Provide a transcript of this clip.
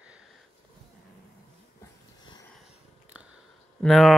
No,